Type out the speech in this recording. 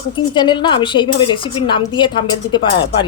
Cooking channel না, আমি সেইভাবে রেসিপির নাম দিয়ে থাম্বনেল দিতে পারি।